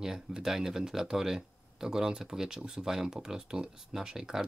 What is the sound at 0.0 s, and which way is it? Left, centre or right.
Speech, centre.